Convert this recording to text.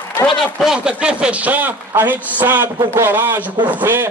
Quando a porta quer fechar, a gente sabe, com coragem, com fé.